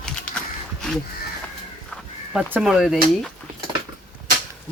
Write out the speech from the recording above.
പച്ചമുളക് തൈ.